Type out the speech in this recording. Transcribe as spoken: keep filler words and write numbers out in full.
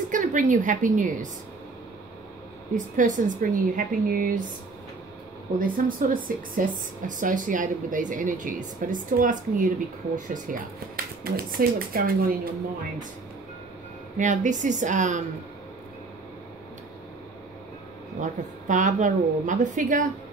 Is going to bring you happy news. This person's bringing you happy news, or there's some sort of success associated with these energies, but it's still asking you to be cautious here. Let's see what's going on in your mind. Now, this is um, like a father or mother figure.